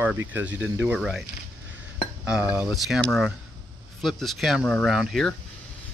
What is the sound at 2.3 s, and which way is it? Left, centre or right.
Speech, centre.